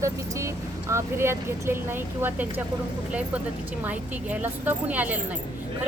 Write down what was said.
पद्धतीची फिर्याद घेतलेली नाही किंवा त्यांच्याकडून कुठल्याही पद्धतीची माहिती घ्यायला सुद्धा कुणी आलेलं नाही. खरे.